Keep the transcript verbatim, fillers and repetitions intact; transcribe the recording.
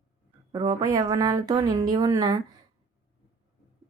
రూపయవ్వనాలతో నిండి ఉన్న.